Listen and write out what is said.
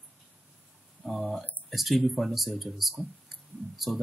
STB ఫైల్లో save చేసేసుకో. So.